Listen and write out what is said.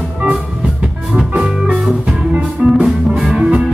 (no speech)